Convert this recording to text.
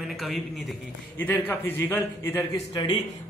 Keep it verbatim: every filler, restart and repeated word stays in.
मैंने कभी भी नहीं देखी। इधर का फिजिकल, इधर की स्टडी।